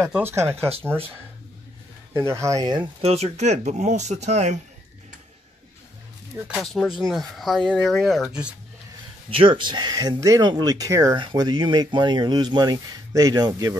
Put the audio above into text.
Got those kind of customers in their high end, those are good. But most of the time, your customers in the high end area are just jerks, and they don't really care whether you make money or lose money. They don't give a